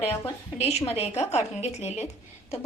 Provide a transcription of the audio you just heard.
आपण डिशमध्ये एका काढून घेतलेले आहेत. तर.